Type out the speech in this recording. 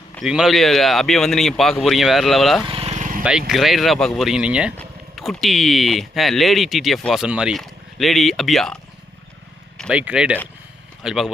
இதுக்கு மேலே அப்படியே அபியை வந்து நீங்கள் பார்க்க போகிறீங்க, வேறு லெவலாக பைக் ரைடராக பார்க்க போகிறீங்க நீங்கள். குட்டி லேடி டிடிஎஃப் வாசன் மாதிரி லேடி அபியா பைக் ரைடர் அப்படி பார்க்க.